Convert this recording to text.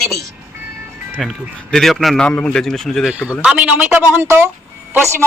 দিদি। Thank you দিদি। আপনার নাম এবং ডেজিগনেশন যদি একটু বলেন। আমি নমিতা মহন্ত, পশ্চিম।